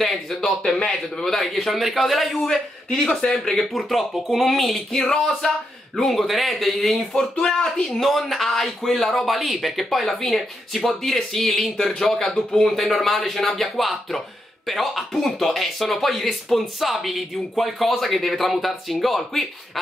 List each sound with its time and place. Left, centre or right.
0.0 s a sound: centre
0.6 s a man's voice: centre
5.9 s a man's voice: centre
7.8 s a man's voice: centre